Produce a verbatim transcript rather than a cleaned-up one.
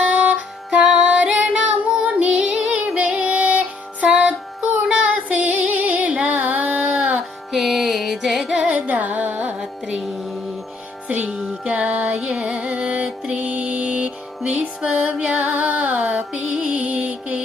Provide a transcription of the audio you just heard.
కారణము నీవే సద్గుణశీల హే జగదాత్రి శ్రీ గాయత్రి విశ్వవ్యాపికే.